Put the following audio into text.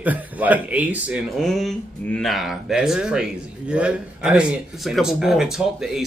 Like Ace and Oom, nah, that's crazy. Yeah, like, it's a couple more. I haven't talked to Ace.